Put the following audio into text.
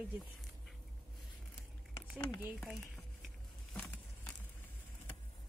С индейкой.